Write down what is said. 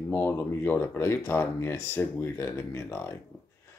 Il modo migliore per aiutarmi è seguire le mie live.